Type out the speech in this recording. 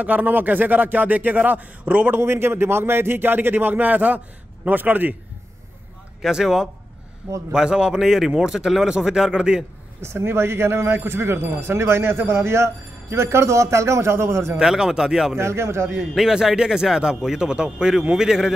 कारनामा कैसे करा, क्या देख के करा, रोबोट मूवी इनके दिमाग में आई थी, क्या इनके दिमाग में आया था? नमस्कार जी, कैसे हो आप? बहुत भाई साहब, आपने ये रिमोट से चलने वाले सोफे तैयार कर दिए। सन्नी भाई के कहने में मैं कुछ भी कर दूंगा। सन्नी भाई ने ऐसे बना दिया कि भाई कर दो आप, तहलका मचा दो बस हर जगह। तहलका मचा दिया आपने। तहलका मचा दिया। नहीं वैसे आइडिया कैसे आया था आपको, ये तो बताओ। कोई मूवी देख रहे थे?